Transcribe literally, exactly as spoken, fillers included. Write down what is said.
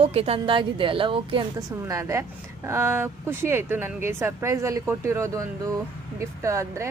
Okay, ತಂದಾಗಿದೆ ಅಲ್ಲ, okay ಅಂತ ಸುಮ್ಮನಾದೆ. ಖುಷಿ ಆಯಿತು ನನಗೆ ಸರ್ಪ್ರೈಸಲ್ಲಿ ಕೊಟ್ಟಿರೋದು ಒಂದು ಗಿಫ್ಟ್ ಆದರೆ.